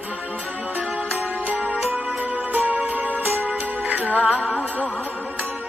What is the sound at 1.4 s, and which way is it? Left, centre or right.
Music, right.